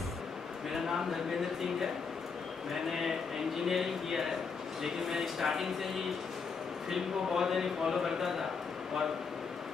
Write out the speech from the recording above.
मेरा नाम धर्मेंद्र सिंह है। मैंने इंजीनियरिंग किया है, लेकिन मैं स्टार्टिंग से ही फिल्म को बहुत ज़्यादा फॉलो करता था और।